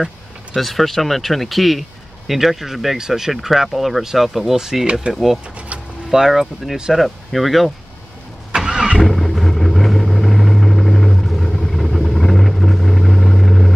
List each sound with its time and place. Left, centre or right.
0.6 s speech: centre
8.5 s vehicle: right
9.0 s vehicle: centre